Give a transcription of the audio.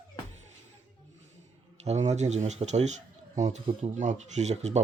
Ale ona gdzie indziej mieszka, czaisz? Ona tylko tu ma przyjść jakaś baba.